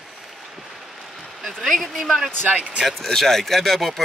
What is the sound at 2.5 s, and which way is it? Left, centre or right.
Speech, right.